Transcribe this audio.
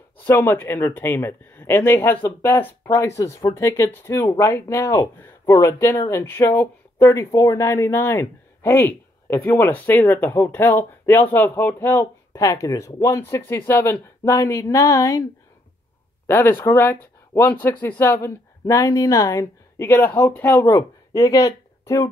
So much entertainment. And they have the best prices for tickets, too, right now. For a dinner and show, $34.99. Hey, if you want to stay there at the hotel, they also have hotel packages, $167.99. That is correct, $167.99. You get a hotel room. You get 2